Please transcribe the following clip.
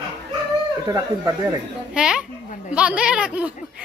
এটা রাখুন, বাদ দিয়ে রাখি। হ্যাঁ, বান্ধাইয়া রাখবো।